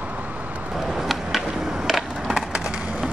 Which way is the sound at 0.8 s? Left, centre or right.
Centre.